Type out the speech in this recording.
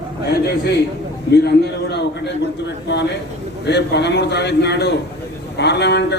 దయచేసి మీరందరూ కూడా ఒకటే గుర్తుపెట్టుకోవాలి. రేపు 13 తారీఖు నాడు పార్లమెంటు.